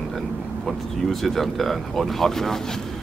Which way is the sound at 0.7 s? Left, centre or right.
Centre.